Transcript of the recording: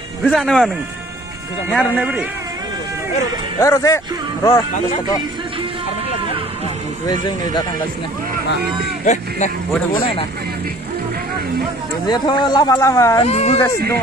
गोजा नामा नों? आर'नाइ बोरै? ओइ रजे र' ओमफ्राय जों नै दा थांगासिनो। मा नायना रजेयाथ' लामा लामा उन्दुबोगासिनो दङ।